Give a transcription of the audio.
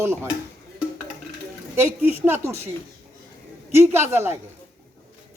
হয়। এই কৃষ্ণা তুলসী কি কাজে লাগে?